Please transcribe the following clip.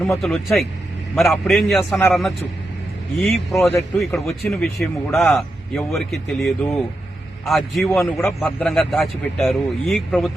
అనుమతులు వచ్చాయి. మరి అప్పుడేం చేస్తున్నారు అనొచ్చు. ఈ ప్రాజెక్టు ఇక్కడ వచ్చిన విషయం కూడా ఎవరికి తెలియదు. ఆ జీవోను కూడా భద్రంగా దాచిపెట్టారు. ఈ ప్రభుత్వం.